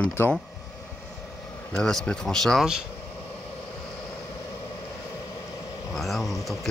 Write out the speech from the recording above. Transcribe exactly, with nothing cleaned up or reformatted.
Même temps. Là, va se mettre en charge. Voilà, on entend.